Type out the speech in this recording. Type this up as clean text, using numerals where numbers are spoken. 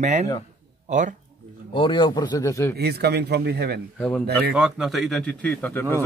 Man or और या ऊपर से जैसे He is coming from the heaven. Heaven. Er fragt nach der Identität, nach der